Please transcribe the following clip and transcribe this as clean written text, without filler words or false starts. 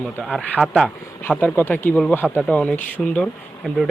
মতো। আর হাতার কথা কি বলবো, হাতাটা অনেক সুন্দর। এমব্রয়ডারি।